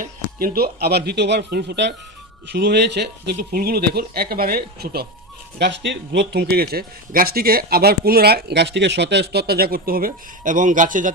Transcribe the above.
কিন্তু আবার দ্বিতীয়বার ফুল ফোটা শুরু হয়েছে, কিন্তু ফুলগুলো দেখুন একেবারে ছোট। গাছটির গ্রোথ থমকে গেছে। গাছটিকে আবার পুনরায় গাছটিকে সতেজ তরতাজা করতে হবে এবং গাছে যাতে।